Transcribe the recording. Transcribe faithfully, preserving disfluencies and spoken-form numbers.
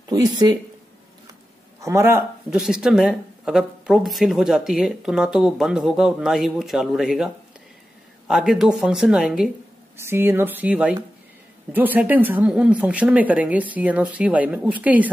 तो इससे हमारा जो सिस्टम है, अगर प्रोब फेल हो जाती है तो ना तो वो बंद होगा और ना ही वो चालू रहेगा। आगे दो फंक्शन आएंगे, सी एन और सी वाई। जो सेटिंग्स हम उन फंक्शन में करेंगे सी एन और सी वाई में, उसके हिसाब।